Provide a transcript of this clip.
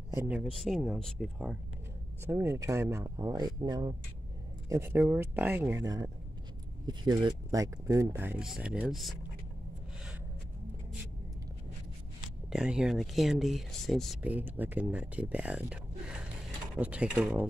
I'd never seen those before. So I'm going to try them out. I'll let you know if they're worth buying or not. If you look like moon pies, that is. Down here, the candy seems to be looking not too bad. We'll take a roll.